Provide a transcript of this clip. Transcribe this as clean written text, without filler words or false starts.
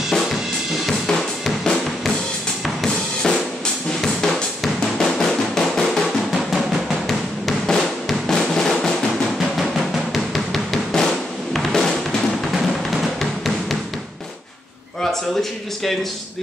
Alright, so I literally just gave this